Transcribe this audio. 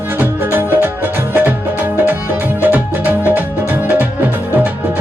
(no speech)